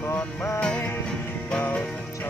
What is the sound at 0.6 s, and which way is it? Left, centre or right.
Music, centre.